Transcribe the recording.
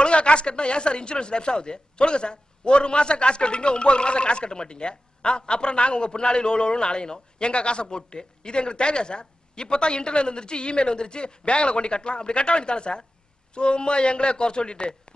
ஒழுங்கா காசு கட்டினா ஏன் sir insurance lapse ஆகுது? சொல்லுங்க சார். ஒரு மாசம் காசு கட்டுவீங்க, 9 மாசம் காசு கட்ட மாட்டீங்க. அப்புறம் நாங்க உங்க பின்னாடி லோன்னு அலையணும் எங்க காசை போட்டு. இது எங்களுக்கு தேவையா சார்? இப்பதான் இன்டர்நெட் வந்துருச்சு, இமெயில் வந்துருச்சு, பேங்க்ல கொண்டு கட்டலாம். அப்படி கட்ட வேண்டியதானே சார்? சும்மா எங்களே குறை சொல்லிட்டு.